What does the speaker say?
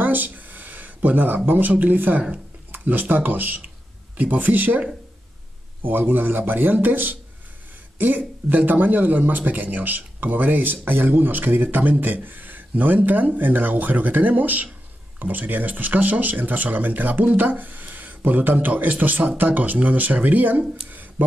Pues nada, vamos a utilizar los tacos tipo Fisher o alguna de las variantes y del tamaño de los más pequeños. Como veréis, hay algunos que directamente no entran en el agujero que tenemos, como sería en estos casos, entra solamente la punta, por lo tanto estos tacos no nos servirían.